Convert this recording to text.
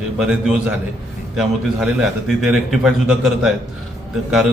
बरेच दिवस झाले, त्यामुळे ते झालेलं आहे. आता ते ते रेक्टिफायसुद्धा करत आहेत, तर कारण.